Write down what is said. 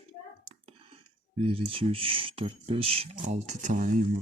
1, 2, 3, 4, 5, 6 tane yumurta.